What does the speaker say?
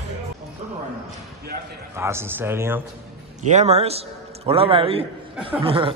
Boston Stadium. Yeah, Murs. What up, baby?